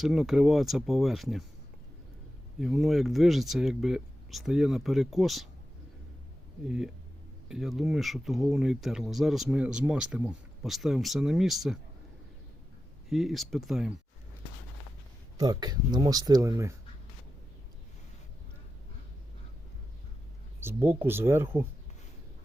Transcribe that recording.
Сильно крива ця поверхня. І воно як движеться, якби стає на перекос. І я думаю, що того воно і терло. Зараз ми змастимо, поставимо все на місце і іспитаємо. Так, намастили ми збоку, зверху.